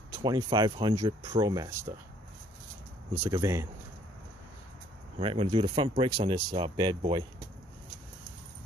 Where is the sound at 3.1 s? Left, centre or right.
Centre.